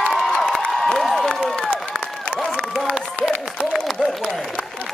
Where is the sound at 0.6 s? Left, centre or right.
Centre.